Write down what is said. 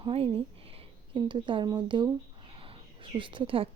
হয়নি, কিন্তু তার মধ্যেও সুস্থ থাকতে।